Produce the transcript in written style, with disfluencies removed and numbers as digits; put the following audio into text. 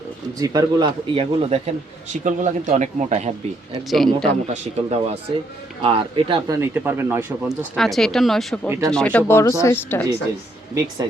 জিপারগুলো, ইয়াগুলো দেখেন, শিকলগুলো কিন্তু অনেক মোটা, হেভি, একদম মোটা মোটা শিকল দেওয়া আছে। আর এটা আপনারা নিতে পারবেন 950 টাকা। আচ্ছা, এটা 950, এটা বড় সাইজটা। জি, বিগ সাইজ।